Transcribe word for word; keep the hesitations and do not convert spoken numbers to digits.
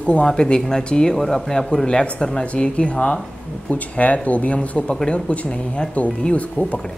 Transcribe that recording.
को वहाँ पे देखना चाहिए और अपने आप को रिलैक्स करना चाहिए कि हाँ कुछ है तो भी हम उसको पकड़ें और कुछ नहीं है तो भी उसको पकड़ें।